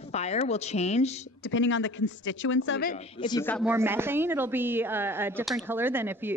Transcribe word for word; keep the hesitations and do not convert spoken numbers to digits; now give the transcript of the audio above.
Fire will change depending on the constituents of it. If you've got more methane, it'll be a, a different color than if you.